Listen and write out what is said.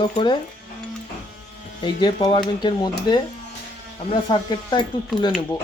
করে এই যে পাওয়ার ব্যাংকের মধ্যে আমরা সার্কিটটা একটু তুলে নেব।